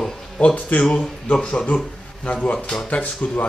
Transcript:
Od tyłu do przodu na gładko, tak skudła.